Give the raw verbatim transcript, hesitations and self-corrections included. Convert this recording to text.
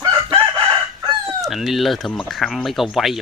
អានេះលើសត្រឹមមួយខាំអីក៏វាយ។